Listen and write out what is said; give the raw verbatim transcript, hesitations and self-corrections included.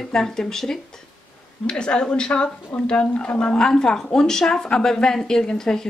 Nach dem Schritt. Ist alles unscharf und dann kann man... Einfach unscharf, aber wenn irgendwelche